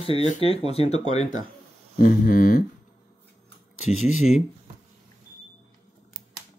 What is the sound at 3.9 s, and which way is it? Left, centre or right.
Speech, left.